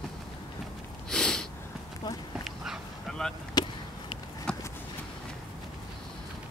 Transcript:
What? Red light.